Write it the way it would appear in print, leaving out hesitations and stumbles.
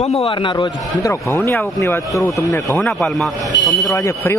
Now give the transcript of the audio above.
સોમવારના રોજ મિત્રો ઘઉંની આવકની વાત કરું તમને ઘઉંના પાલમાં, તો મિત્રો આજે ફરી.